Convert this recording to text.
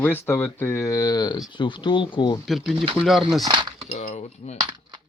Виставити цю втулку. Перпендикулярность. Та, от ми.